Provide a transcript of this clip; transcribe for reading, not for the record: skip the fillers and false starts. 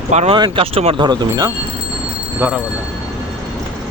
Permanent customer ধরো তুমি না, ধরা বাঁধা।